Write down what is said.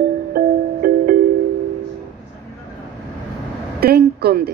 Tren Conde.